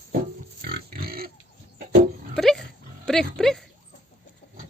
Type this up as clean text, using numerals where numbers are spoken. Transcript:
Прих, прих, прих.